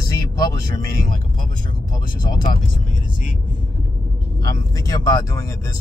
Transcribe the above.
Z publisher, meaning like a publisher who publishes all topics from A to Z. I'm thinking about doing it this